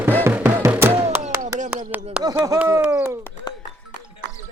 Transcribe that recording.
Бра, бра, бра, бра.